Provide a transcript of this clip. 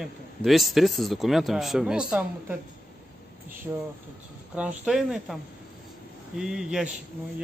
230 с документами, да, все вместе. Ну, там вот это, еще тут кронштейны там и ящик. Ну,